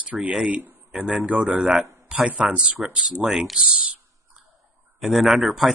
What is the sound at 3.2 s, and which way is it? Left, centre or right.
Speech, centre.